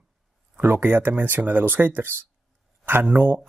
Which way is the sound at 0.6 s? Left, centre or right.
Right.